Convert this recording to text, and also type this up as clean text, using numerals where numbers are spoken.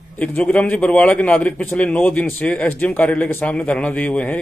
एक जोगीराम जी, बरवाड़ा के नागरिक पिछले 9 दिन से एसडीएम कार्यालय के सामने धरना दिए हुए हैं।